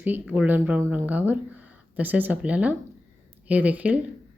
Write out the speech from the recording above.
Golden brown रंगावर. तसेच आपल्याला हे देखील.